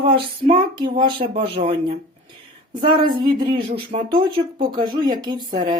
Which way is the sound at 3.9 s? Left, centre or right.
Centre.